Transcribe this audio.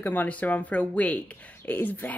Monitor on for a week. It is very